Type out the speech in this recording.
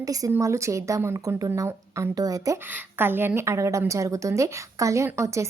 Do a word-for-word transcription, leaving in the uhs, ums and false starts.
సినిమాలు చేద్దాం అనుకుంటున్నావు అంటూ అయితే కళ్యాణ్ని అడగడం జరుగుతుంది. కళ్యాణ్ వచ్చేసి.